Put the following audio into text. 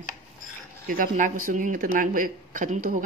क्योंकि आप नाक में सूंघेंगे तो नाक में ख़त्म तो होगा।